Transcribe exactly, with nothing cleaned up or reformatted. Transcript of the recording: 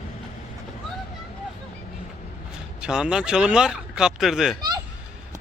Çağan'dan çalımlar kaptırdı.